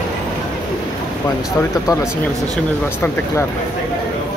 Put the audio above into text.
Bueno, hasta ahorita toda la señalización es bastante clara.